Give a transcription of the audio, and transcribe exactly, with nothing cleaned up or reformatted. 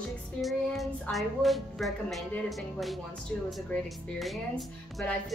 Experience. I would recommend it if anybody wants to. It was a great experience, but I feel